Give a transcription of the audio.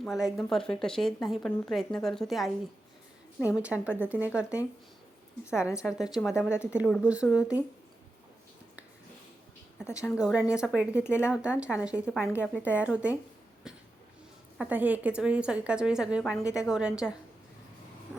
मला एकदम परफेक्ट असे येत नाही, पण मी प्रयत्न करत होते. आई नेहमी छान पद्धतीने करते. सारण सार्थकची मधामधात तिथे लुडबुड सुरू होती. आता छान गौरांनी असा पेट घेतलेला होता. छान असे इथे पानगे आपले तयार होते. आता हे एकाच वेळी सगळे पानगे त्या गौऱ्यांच्या.